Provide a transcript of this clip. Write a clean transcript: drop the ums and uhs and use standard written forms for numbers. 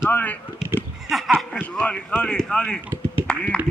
Dale. Eso, dale, dale, dale. Bien.